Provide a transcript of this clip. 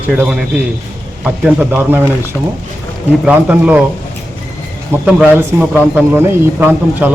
చేయడం అనేది అత్యంత దారుణమైన విషయము. ఈ ప్రాంతంలో మొత్తం రాయలసీమ ప్రాంతంలోనే ఈ ప్రాంతం చాలా.